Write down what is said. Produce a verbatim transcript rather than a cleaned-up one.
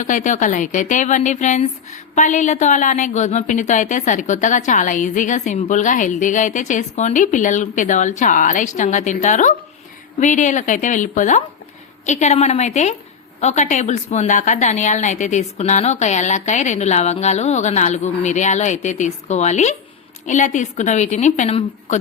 అయితే ఒక లైక్ అయితే ఇవ్వండి ఫ్రెండ్స్. పల్లీలతో అలానే గోధుమ పిండితో అయితే సరికొత్తగా చాలా ఈజీగా, సింపుల్గా, హెల్తీగా అయితే చేసుకోండి. పిల్లలు, పెద్దవాళ్ళు చాలా ఇష్టంగా తింటారు. వీడియోలోకి అయితే వెళ్ళిపోదాం. ఇక్కడ మనమైతే ఒక టేబుల్ స్పూన్ దాకా ధనియాలను అయితే తీసుకున్నాను. ఒక ఎల్లకాయ, రెండు లవంగాలు, ఒక నాలుగు మిరియాలు అయితే తీసుకోవాలి. ఇలా తీసుకున్న వీటిని పెనం.